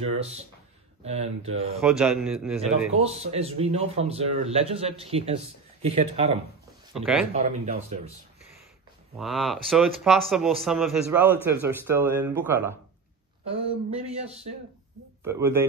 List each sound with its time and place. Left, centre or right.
0.0 s a man's voice: centre
1.8 s speech: centre
3.0 s a man's voice: centre
6.9 s speech: centre
7.3 s speech: centre
9.2 s a man's voice: centre
13.5 s a man's voice: centre
15.2 s a man's voice: centre